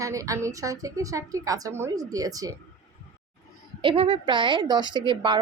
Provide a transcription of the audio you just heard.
এখানে আমি 6 থেকে 7টি কাঁচামরিচ দিয়েছি। এভাবে প্রায় 10 থেকে 12।